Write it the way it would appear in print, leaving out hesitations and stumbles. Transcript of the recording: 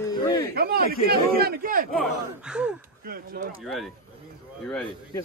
3. Come on, again, again, again. 1. Good job. You ready? You ready?